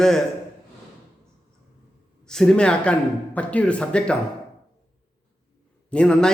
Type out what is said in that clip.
സിനിമയാക്കാൻ പറ്റിയൊരു സബ്ജക്റ്റാണ്. നീ നന്നായി.